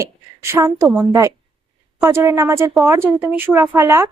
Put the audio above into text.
শান্ত মন দেয়। ফজরের নামাজের পর যদি তুমি সূরা ফালাক।